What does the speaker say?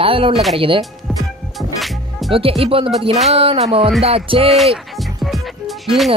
வேறு லெவலில் கிடைக்கிது. ஓகே, இப்போ வந்து பார்த்தீங்கன்னா நம்ம வந்தாச்சே. இருங்க.